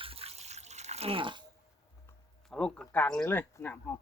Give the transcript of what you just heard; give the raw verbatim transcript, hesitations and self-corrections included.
เอาลงกลางๆเลยเลยน้ำเฮา